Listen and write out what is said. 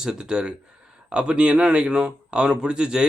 செத்துட்டார். அப்போ நீ என்ன நினைக்கணும்? அவனை பிடிச்சி.